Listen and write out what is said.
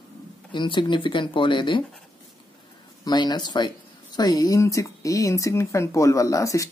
Insignificant pole ఏది? -5. So ఈ insignificant pole వల్ల